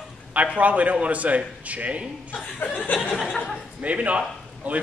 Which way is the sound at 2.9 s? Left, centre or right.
Left.